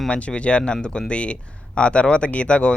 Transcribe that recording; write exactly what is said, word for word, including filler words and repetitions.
మంచి విజయాన్ని అందుకుంది. ఆ తర్వాత గీతా గోవిందం.